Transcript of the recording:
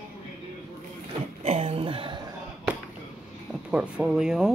And a portfolio.